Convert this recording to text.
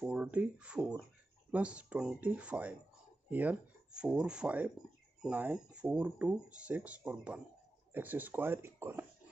44 plus 25, here 4 5 9 4 2 6 और 1, x square equal.